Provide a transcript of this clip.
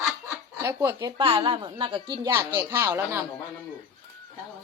แล้วกลัวเก็บป้าแล้วน่าก็กินยาแก้ข้าวแล้วนำ ออกมาน้ำลูก